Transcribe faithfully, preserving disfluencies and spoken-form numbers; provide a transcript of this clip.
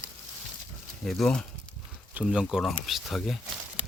얘도 좀 전 거랑 비슷하게.